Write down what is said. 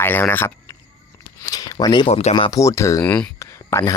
แล้วนะครับ วันนี้ผมจะมาพูดถึงปัญหา